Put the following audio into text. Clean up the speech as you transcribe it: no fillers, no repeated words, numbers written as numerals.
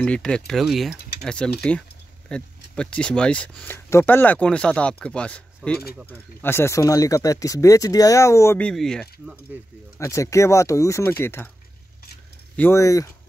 Tractor हुई है HMT 2522। तो पहला कौन सा था आपके पास? अच्छा, सोनालिका 35 बेच दिया या वो अभी भी है? ना, बेच दिया। अच्छा, क्या बात हुई उसमें, क्या था यो?